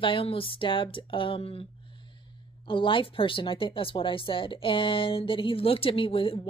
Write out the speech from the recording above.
I almost stabbed a live person. I think that's what I said. And then he looked at me with